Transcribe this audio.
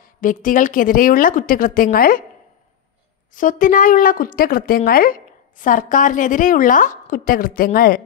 വ്യക്തികൾക്കെതിരെയുള്ള കുറ്റകൃത്യങ്ങൾ, സ്വത്തിനായുള്ള കുറ്റകൃത്യങ്ങൾ, സർക്കാരിനെതിരെയുള്ള കുറ്റകൃത്യങ്ങൾ.